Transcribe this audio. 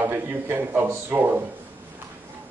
That you can absorb.